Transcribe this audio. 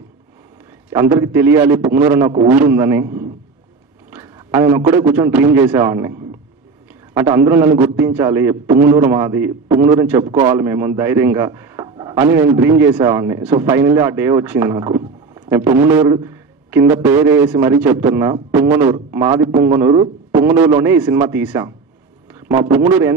అందరికీ తెలియాలి పుంగనూరు అని ఒక ఊరుందని అని నేను ఒక్కడే కూర్చొని డ్రీమ్ చేసేవాడిని. అంటే అందరూ నన్ను గుర్తించాలి, పుంగనూరు మాది, పుంగనూరు అని చెప్పుకోవాలి మేము ధైర్యంగా అని నేను డ్రీమ్ చేసేవాడిని. సో ఫైనల్లీ ఆ డే వచ్చింది నాకు. నేను పుంగనూరు కింద పేరు వేసి మరీ చెప్తున్నా, పుంగనూరు మాది, పుంగనూరు, పుంగనూరులోనే ఈ సినిమా తీసాం. మా పుంగనూరు.